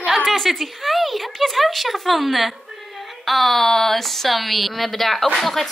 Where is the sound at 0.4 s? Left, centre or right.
Centre.